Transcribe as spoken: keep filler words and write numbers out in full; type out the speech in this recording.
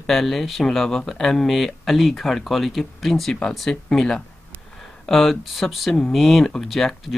पहले Shimla वफ्द M A Aligarh college के principal से मिला। सबसे मेन ऑब्जेक्ट जो।